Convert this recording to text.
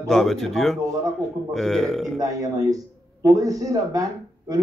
Davet ediyor. Olarak okunması gerektiğinden yanayız. Dolayısıyla ben